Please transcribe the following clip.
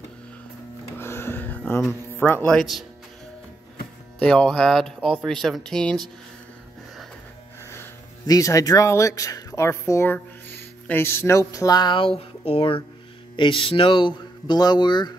Front lights, they all had, all 317s. These hydraulics are for a snow plow or a snow blower.